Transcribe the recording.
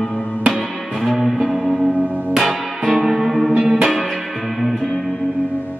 (no speech)